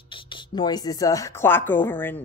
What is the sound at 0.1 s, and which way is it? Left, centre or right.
A woman's voice, centre.